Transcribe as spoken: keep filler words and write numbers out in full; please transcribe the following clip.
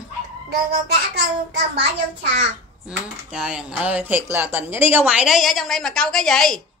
Con con cá con con bỏ vô sọt. Ừ, trời ơi, thiệt là tình. Đi ra ngoài đi, ở trong đây mà câu cái gì?